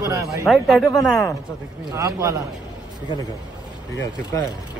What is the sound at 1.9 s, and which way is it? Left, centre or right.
Speech, centre.